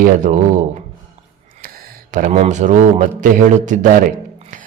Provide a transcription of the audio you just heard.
ಪರಮಹಂಸರು ಮತ್ತೆ ಹೇಳುತ್ತಿದ್ದಾರೆ.